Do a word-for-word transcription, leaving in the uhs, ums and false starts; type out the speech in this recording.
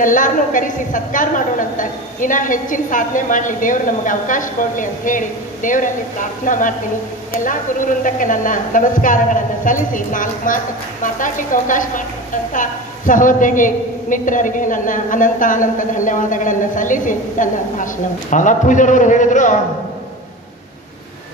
ಎಲ್ಲರನ್ನೂ ಕರೆಸಿ ಸತ್ಕಾರ ಮಾಡೋಣಂತ, ಇನ್ನೂ ಹೆಚ್ಚಿನ ಸಾಧನೆ ಮಾಡಲಿ, ದೇವ್ರು ನಮಗೆ ಅವಕಾಶ ಕೊಡಲಿ ಅಂತ ಹೇಳಿ ದೇವರಲ್ಲಿ ಪ್ರಾರ್ಥನಾ ಮಾಡ್ತೀನಿ. ಎಲ್ಲ ಗುರುವೃಂದಕ್ಕೆ ನನ್ನ ನಮಸ್ಕಾರಗಳನ್ನು ಸಲ್ಲಿಸಿ ನಾಲ್ಕು ಮಾತು ಮಾತಾಡ್ಲಿಕ್ಕೆ ಅವಕಾಶ ಮಾಡಿಕೊಟ್ಟಂಥ ಸಹೋದ್ಯೋಗಿ ಮಿತ್ರರಿಗೆ ನನ್ನ ಅನಂತ ಅನಂತ ಧನ್ಯವಾದಗಳನ್ನು ಸಲ್ಲಿಸಿ ನನ್ನ ಭಾಷಣ. ಅಲ್ಲ ಪೂಜಾರವರು ಹೇಳಿದ್ರು.